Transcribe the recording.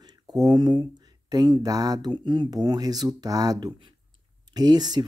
Como tem dado um bom resultado. Esse